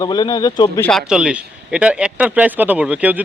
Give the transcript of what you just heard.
বলেন যে 2448, এটার একটার প্রাইস কত পড়বে? কেউ যদি